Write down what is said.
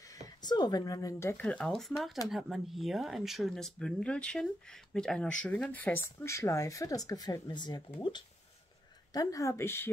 So, wenn man den Deckel aufmacht, dann hat man hier ein schönes Bündelchen mit einer schönen festen Schleife. Das gefällt mir sehr gut. Dann habe ich hier